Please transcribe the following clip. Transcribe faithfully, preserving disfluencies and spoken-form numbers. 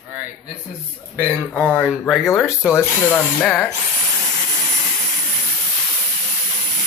Alright, this has been on regular, so let's put it on max.